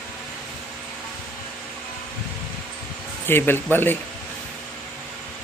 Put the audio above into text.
Okay, balik-balik.